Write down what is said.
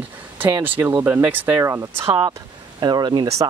Tan, just to get a little bit of mix there on the top, or I mean the side.